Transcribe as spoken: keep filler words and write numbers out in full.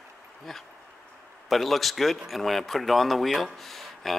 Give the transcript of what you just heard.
Yeah. But it looks good, and when I put it on the wheel, and